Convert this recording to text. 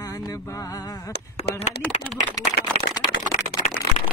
बा, पढ़ा लिखा बबुआ।